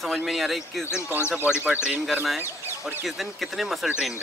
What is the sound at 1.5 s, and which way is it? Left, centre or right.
Speech, centre.